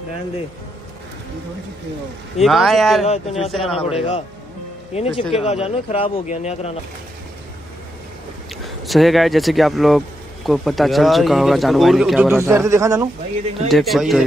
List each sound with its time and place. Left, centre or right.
2.4 s speech: centre
3.1 s speech: left
8.6 s speech: centre